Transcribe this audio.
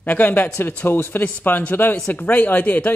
Now going back to the tools for this sponge, although it's a great idea, don't